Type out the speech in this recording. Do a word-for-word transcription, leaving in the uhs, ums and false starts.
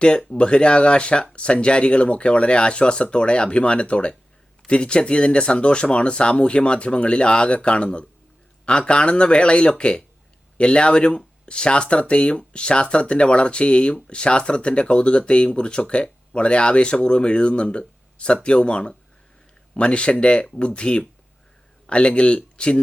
മറ്റ് ബഹിരാകാശ സഞ്ചാരികളുമൊക്കെ വളരെ ആശ്വാസത്തോടെ അഭിമാനത്തോടെ തിരിച്ചെത്തിയതിൻ്റെ സന്തോഷമാണ് സാമൂഹ്യ മാധ്യമങ്ങളിൽ ആകെ കാണുന്നത്. ആ കാണുന്ന വേളയിലൊക്കെ എല്ലാവരും ശാസ്ത്രത്തെയും ശാസ്ത്രത്തിൻ്റെ വളർച്ചയെയും ശാസ്ത്രത്തിൻ്റെ കൗതുകത്തെയും കുറിച്ചൊക്കെ വളരെ ആവേശപൂർവ്വം എഴുതുന്നുണ്ട്. സത്യവുമാണ്. മനുഷ്യൻ്റെ ബുദ്ധിയും അല്ലെങ്കിൽ ചിന്ത.